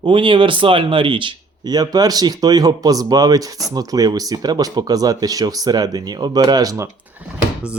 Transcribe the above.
Універсальна річ. Я перший, хто його позбавить цнотливості. Треба ж показати, що всередині. Обережно.